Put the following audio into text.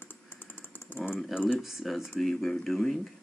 on ellipse as we were doing.